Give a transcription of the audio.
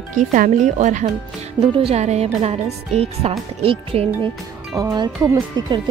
की फैमिली और हम दोनों जा रहे हैं बनारस एक साथ एक ट्रेन में और खूब मस्ती करते।